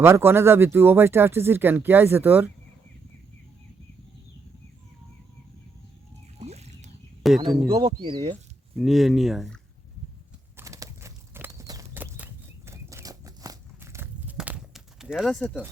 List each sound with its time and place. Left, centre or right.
0.0 s speech: centre
6.4 s a sound: right
7.2 s speech: centre
7.7 s speech: centre
8.8 s speech: centre
10.6 s horse: centre